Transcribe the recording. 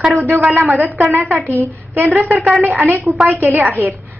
उद्योगाला मदत करण्यासाठी केंद्र सरकारने अनेक उपाय केले आहेत.